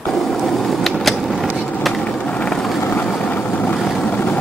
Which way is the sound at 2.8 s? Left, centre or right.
Left.